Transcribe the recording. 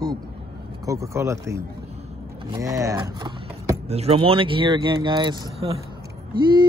Coca-Cola theme. Yeah. There's Ramon here again, guys.